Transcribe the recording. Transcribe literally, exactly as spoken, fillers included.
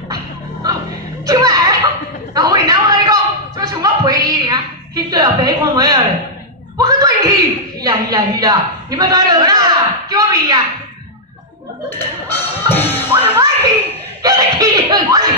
这摆，老夫人，我跟你讲，这像我陪伊尔。去对后壁看觅啊咧。我去对去。是啦是啦是啦，你欲对落啦，叫我面啊！我就莫去，叫你去。我。